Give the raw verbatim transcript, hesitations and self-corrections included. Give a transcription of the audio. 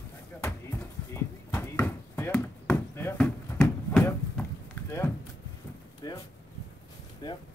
Back up. Easy, easy, easy. Step, step, step, step, step, step.